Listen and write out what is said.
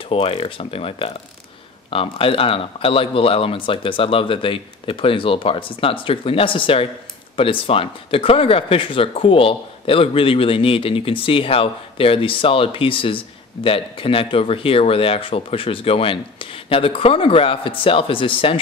toy or something like that. I don't know. I like little elements like this. I love that they put in these little parts. It's not strictly necessary, but it's fun. The chronograph pushers are cool. They look really, really neat, and you can see how they are these solid pieces that connect over here where the actual pushers go in. Now the chronograph itself is essentially